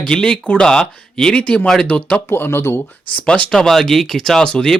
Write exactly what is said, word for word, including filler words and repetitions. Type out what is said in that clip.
ಗಿಲ್ಲಿ ಕೂಡ ಈ ರೀತಿ ಮಾಡಿದ್ದು ತಪ್ಪು ಅನ್ನೋದು ಸ್ಪಷ್ಟವಾಗಿ ಕಿಚ್ಚ ಸುದೀಪ್.